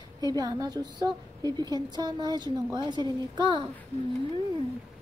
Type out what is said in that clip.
베이비 안아줬어? 베이비 괜찮아 해주는 거야, 세린이가?